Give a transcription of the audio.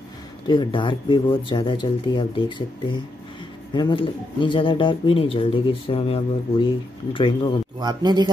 तो यह डार्क भी बहुत ज़्यादा चलती है, आप देख सकते हैं। मेरा मतलब इतनी ज़्यादा डार्क भी नहीं चलती कि इससे हम यहाँ पर पूरी ड्राइंग को। तो आपने देखा।